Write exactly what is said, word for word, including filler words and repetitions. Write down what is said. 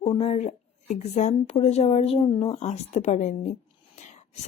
ওনার exam পড়ে যাওয়ার জন্য আসতে পারেননি।